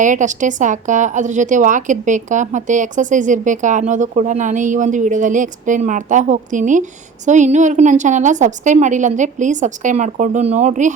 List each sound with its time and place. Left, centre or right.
0.0 s a woman's voice: right